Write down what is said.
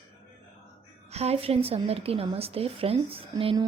Hi friends, అందరికీ నమస్తే. Friends, నేను